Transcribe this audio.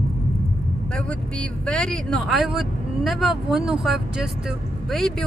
I would be very, no, I would never want to have just a baby.